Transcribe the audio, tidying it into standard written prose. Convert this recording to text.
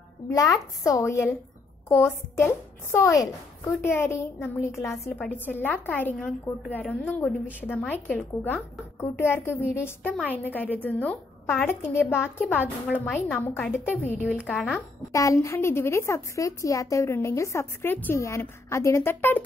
Black soil, coastal soil. കൂട്ടുകാരെ, നമ്മൾ ഈ ക്ലാസ്സിൽ പഠിച്ച എല്ലാ കാര്യങ്ങളും കൂട്ടുകാരൊന്നും കൂടി വിശദമായി കേൾക്കുക. കൂട്ടുകാർക്ക് വീഡിയോ ഇഷ്ടമായെന്ന് കരുതുന്നു. പാഠത്തിന്റെ ബാക്കി ഭാഗങ്ങളുമായി നമുക്ക് അടുത്ത വീഡിയോയിൽ കാണാം. ടാലന്റ് ഹണ്ട് ഇതുവരെ സബ്സ്ക്രൈബ് ചെയ്യാത്തവരുണ്ടെങ്കിൽ സബ്സ്ക്രൈബ് ചെയ്യാനും അതിന് തൊട്ടടുത്ത്